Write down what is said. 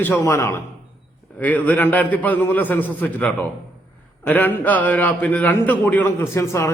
ശതമാനമാണ്. ഇത് 2013 സെൻസസ് വെച്ചിട്ടാട്ടോ. പിന്നെ 2 കോടിയോളം ക്രിസ്ത്യൻസ് ആണ്.